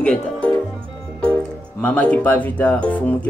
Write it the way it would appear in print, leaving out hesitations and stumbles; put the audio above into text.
Ingeta. Mama Kimpa Vita, Mfumu.